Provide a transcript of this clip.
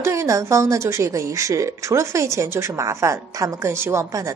对于男方，那就是一个仪式，除了费钱就是麻烦，他们更希望办得。